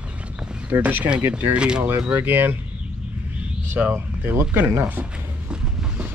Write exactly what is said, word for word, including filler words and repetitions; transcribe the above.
They're just gonna get dirty all over again. So they look good enough.